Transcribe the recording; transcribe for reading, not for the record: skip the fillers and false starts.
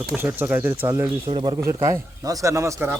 बारकू शेटचं काहीतरी चाललेलं सगळं. बारकू शेट, काय? नमस्कार नमस्कार.